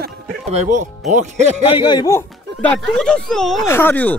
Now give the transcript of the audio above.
가위바위보. 오케이. 가위바위보? 나 또 졌어. 하류.